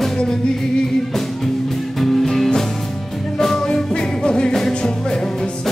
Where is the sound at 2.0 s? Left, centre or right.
Centre.